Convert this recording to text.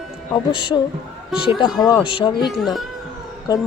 অবশ্য সেটা হওয়া অস্বাভাবিক না, কারণ।